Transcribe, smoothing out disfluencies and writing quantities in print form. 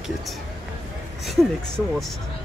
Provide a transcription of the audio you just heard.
It. It's an exhaust.